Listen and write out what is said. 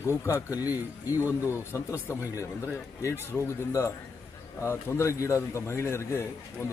ಗೋಕಾಕಲ್ಲಿ ಈ ಒಂದು ಸಂತ್ರಸ್ತ ಮಹಿಳೆಯರು, ಅಂದರೆ ಏಡ್ಸ್ ರೋಗದಿಂದ ತೊಂದರೆಗೀಡಾದಂಥ ಮಹಿಳೆಯರಿಗೆ ಒಂದು.